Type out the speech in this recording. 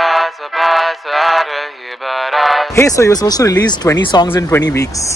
Hey, so you were supposed to release 20 songs in 20 weeks.